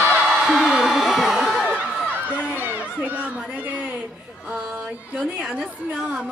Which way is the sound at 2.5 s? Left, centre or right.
Right.